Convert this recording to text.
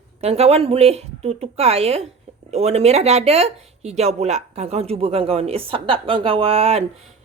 Kawan-kawan boleh tukar ya. Warna merah dah ada, hijau pula. Kawan-kawan cuba kawan-kawan. Sedap kawan-kawan.